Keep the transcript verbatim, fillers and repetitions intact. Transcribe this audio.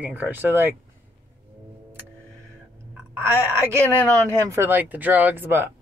Crush. So, like, I, I get in on him for, like, the drugs, but